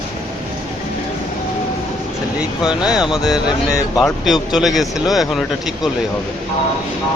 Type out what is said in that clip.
Leak হয় নাই, আমাদের এমনি বাল্ব টিউব চলে গেছিল, এখন ওটা ঠিক করলেই হবে।